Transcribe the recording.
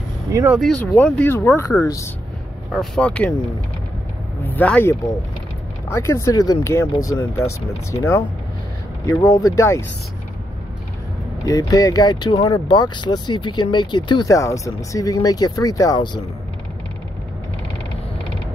You know, these workers are fucking valuable. I consider them gambles and investments, you know? You roll the dice. You pay a guy $200, let's see if he can make you 2,000. Let's see if he can make you 3,000.